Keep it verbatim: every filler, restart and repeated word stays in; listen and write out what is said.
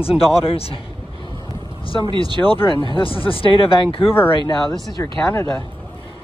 And daughters, somebody's children. This is the state of Vancouver right now. This is your Canada.